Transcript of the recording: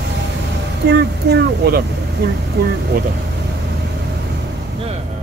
꿀꿀 오다입니다. 꿀꿀 오다. 네.